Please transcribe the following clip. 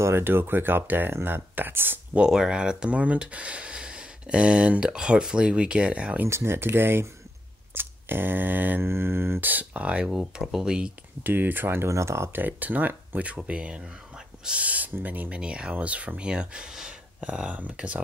Thought I'd do a quick update, and that's what we're at the moment. And hopefully we get our internet today, and I will probably try and do another update tonight, which will be in like many, many hours from here, because I